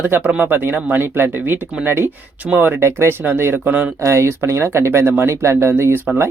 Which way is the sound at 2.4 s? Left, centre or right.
Right.